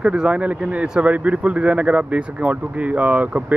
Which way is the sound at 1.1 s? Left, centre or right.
Right.